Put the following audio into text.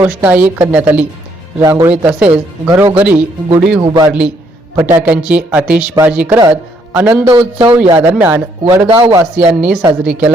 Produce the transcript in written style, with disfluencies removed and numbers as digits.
रोषणाई करण्यात आली. रांगोळी तसेच घरोघरी गुढी उभारली. फटाक्यांची आतिषबाजी करत आनंद उत्सव या दरम्यान वडगाव वासियांनी साजरी केला.